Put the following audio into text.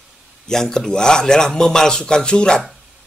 Yang kedua adalah memalsukan surat.